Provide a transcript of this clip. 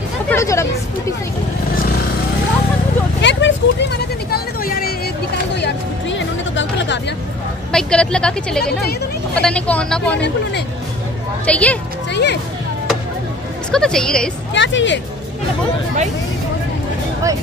पकड़ो जरा स्कूटी से। एक मिनट, स्कूटी मारा तो निकालने दो यार, ये निकाल दो यार स्कूटी, इन्होंने तो गलत लगा दिया। बाइक गलत लगा के चले गए ना, पता नहीं कौन ना कौन है। उन्होंने चाहिए चाहिए इसको तो चाहिए गाइस। क्या चाहिए?